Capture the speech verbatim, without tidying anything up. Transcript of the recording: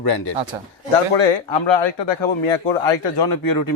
ব্র্যান্ডের। আচ্ছা। তারপরে আমরা আরেকটা দেখাবো মিয়াকোর আরেকটা জনপ্রিয় রুটি।